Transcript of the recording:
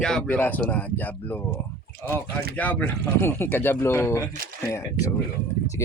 Pitong piraso na Diablo. Oh, kajablo. Kajablo. Ayan. So, sige.